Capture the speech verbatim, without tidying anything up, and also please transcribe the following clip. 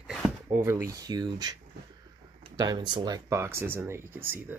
Overly huge Diamond Select boxes, and that you can see the